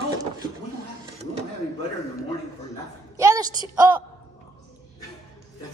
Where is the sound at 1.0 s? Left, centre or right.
Centre.